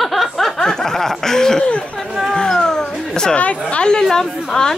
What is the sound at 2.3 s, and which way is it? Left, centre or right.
Cat, centre.